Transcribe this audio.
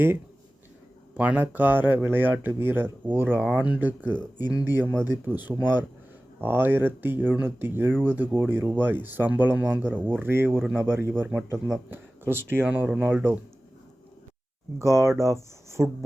பணக்கார விளையாட்டு வீரர். ஒரு ஆண்டுக்கு இந்திய மதிப்பு சுமார் 1770 கோடி ரூபாய் சம்பளம் வாங்குகிற ஒரே ஒரு நபர் இவர் மட்டும்தான். Cristiano Ronaldo, god of football.